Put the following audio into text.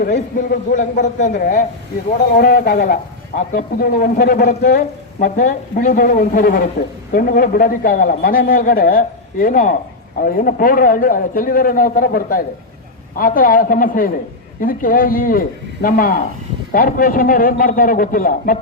Rice ಮಿಲ್ಗಳು ಧೂಳು ಹೆಂಗ್ ಬರುತ್ತೆ ಅಂದ್ರೆ ಈ ರೋಡಲ್ಲಿ ಓಡಾಡೋಕ್ಕಾಗಲ್ಲ. ಆ ಕಪ್ಪು ಧೂಳು ಒಂದ್ಸರಿ ಬರುತ್ತೆ, ಮತ್ತೆ ಬಿಳಿ ಧೂಳು ಒಂದ್ಸರಿ ಬರುತ್ತೆ. ಕಣ್ಣುಗಳು ಬಿಡೋದಿಕ್ಕಾಗಲ್ಲ. ಮನೆ ಮೇಲ್ಗಡೆ ಏನೋ ಏನೋ ಪೌಡರ್ ಹಳ್ಳಿ ಚೆಲ್ಲಿದಾರೆ ಅನ್ನೋ ಥರ ಬರ್ತಾ ಇದೆ. ಆ ಥರ ಸಮಸ್ಯೆ ಇದೆ. ಇದಕ್ಕೆ ಈ ನಮ್ಮ ಕಾರ್ಪೊರೇಷನ್ ಅವ್ರು ಏನ್ ಮಾಡ್ತಾರೋ ಗೊತ್ತಿಲ್ಲ. ಮತ್ತೆ.